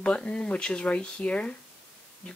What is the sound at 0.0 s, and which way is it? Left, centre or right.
Speech, centre.